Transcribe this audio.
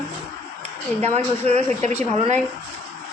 এটা আমার শ্বশুরের শরীরটা বেশি ভালো নাই।